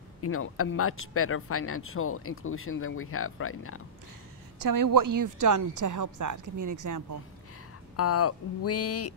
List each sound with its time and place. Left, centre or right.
0.2 s speech: left
4.6 s a woman's voice: right
7.9 s speech: left